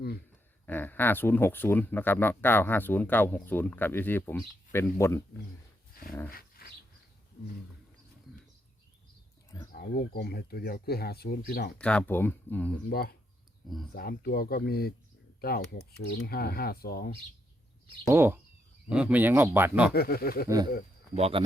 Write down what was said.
5060นะครับเนาะ950 960ครับ FC ผมเป็นบน วงกลมให้ตัวเดียวคือ50พี่น้อง ครับผม เห็นบ่ สามตัวก็มี960 552 โอ้ เออไม่ยังนอกบัตรเนาะ เออบอกกัน